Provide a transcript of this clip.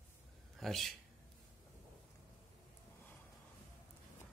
هرچی.